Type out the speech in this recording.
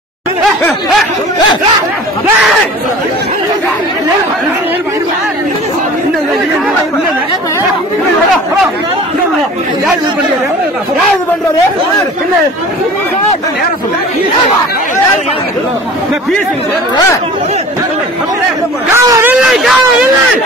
காவவில்லை, காவவில்லை.